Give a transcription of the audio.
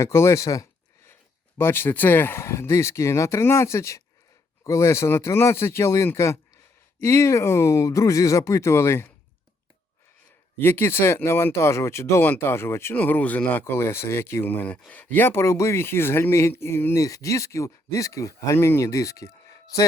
Колеса, бачите, це диски на 13, колеса на 13 ялинка. І о, друзі запитували, які це навантажувачі, довантажувачі, ну, грузи на колеса, які у мене. Я поробив їх із гальмівних дисків, гальмівні диски. Це